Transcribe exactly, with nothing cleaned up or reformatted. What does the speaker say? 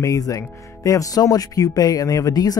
Amazing. They have so much pupae and they have a decent